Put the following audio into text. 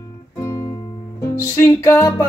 Sin capa.